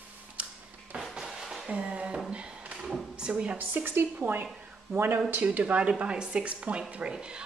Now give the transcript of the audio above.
And so we have 60.102 divided by 6.3.